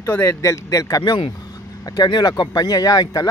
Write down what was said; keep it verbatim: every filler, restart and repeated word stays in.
Del, del, del camión. Aquí ha venido la compañía ya a instalar.